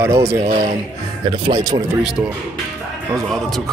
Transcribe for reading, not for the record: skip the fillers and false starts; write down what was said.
Those at the Flight 23 store. Those are other two.